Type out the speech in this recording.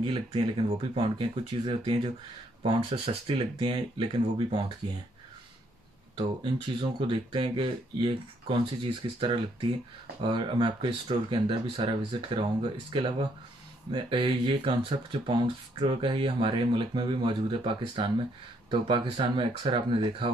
लगती हैं लेकिन वो भी पाउंड की हैं। कुछ चीज़ें होती हैं जो पाउंड से सस्ती लगती हैं लेकिन वो भी पाउंड की हैं। तो इन चीज़ों को देखते हैं कि ये कौन सी चीज़ किस तरह लगती है और मैं आपके स्टोर के अंदर भी सारा विज़िट कराऊंगा। इसके अलावा ये कॉन्सेप्ट जो पाउंड स्टोर का है ये हमारे मुल्क में भी मौजूद है, पाकिस्तान में। तो पाकिस्तान में अक्सर आपने देखा।